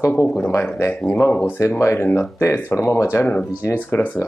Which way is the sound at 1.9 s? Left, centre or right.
Left.